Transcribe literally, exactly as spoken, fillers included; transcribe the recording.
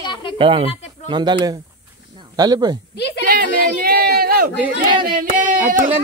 Espérame. No, dale. Dale pues. ¡Tiene miedo! ¡Tiene miedo! Aquí le